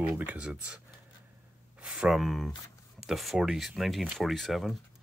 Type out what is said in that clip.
Cool because it's from the 1947.